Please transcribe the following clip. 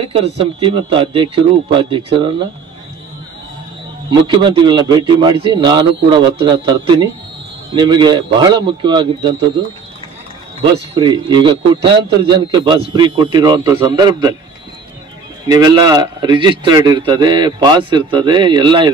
ಕಾರ್ಯಕರ್ತ ಸಮಿತಿ ಮತ್ತು ಅಧ್ಯಕ್ಷರು, ಉಪಾಧ್ಯಕ್ಷರನ್ನ ಮುಖ್ಯಮಂತ್ರಿಗಳನ್ನ ಭೇಟಿ ಮಾಡಿಸಿ ನಾನು ಕೂಡ ಒತ್ತಡ ತರ್ತೀನಿ. ನಿಮಗೆ ಬಹಳ ಮುಖ್ಯವಾಗಿದ್ದಂಥದ್ದು ಬಸ್ ಫ್ರೀ. ಈಗ ಕೋಟ್ಯಾಂತರ ಜನಕ್ಕೆ ಬಸ್ ಫ್ರೀ ಕೊಟ್ಟಿರುವಂಥ ಸಂದರ್ಭದಲ್ಲಿ ನೀವೆಲ್ಲ ರಿಜಿಸ್ಟರ್ಡ್ ಇರ್ತದೆ, ಪಾಸ್ ಇರ್ತದೆ, ಎಲ್ಲ.